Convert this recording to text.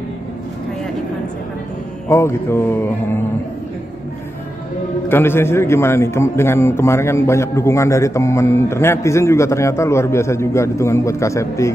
Kayak Ivan Seventeen. Oh gitu. Kondisinya sendiri gimana nih? Dengan kemarin kan banyak dukungan dari temen, ternyata netizen juga ternyata luar biasa juga dukungan buat Kak Septi.